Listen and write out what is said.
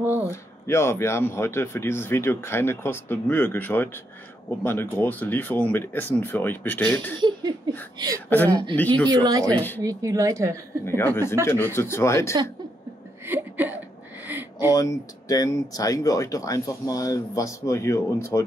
Ja, wir haben heute für dieses Video keine Kosten und Mühe gescheut und mal eine große Lieferung mit Essen für euch bestellt. Also nicht nur für Leute? Euch. Wie viele Leute? Naja, wir sind ja nur zu zweit. Und dann zeigen wir euch doch einfach mal, was wir hier uns heute